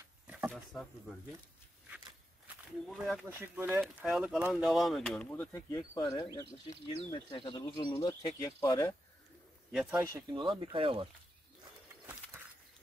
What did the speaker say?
Biraz sarp bir bölge. Şimdi burada yaklaşık böyle kayalık alan devam ediyor. Burada tek yekpare, yaklaşık 20 metreye kadar uzunluğunda tek yekpare yatay şeklinde olan bir kaya var.